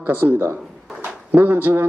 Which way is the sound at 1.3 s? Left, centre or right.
Right.